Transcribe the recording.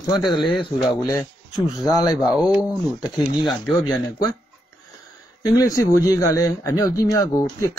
စွမ်းတက်တယ်လဲဆိုတာကိုလည်းရှုစားလိုက်ပါဦးလို့ သခင်ကြီးကပြောပြန်တယ်ကွယ်။ အင်္ဂလိပ်စစ်ဗိုလ်ကြီးကလည်း အမြောက်ကြီးများကိုပစ်